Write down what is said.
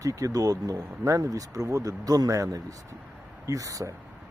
Тільки до одного. Ненависть приводить до ненависті. І все.